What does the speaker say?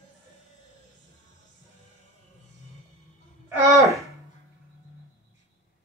Ah!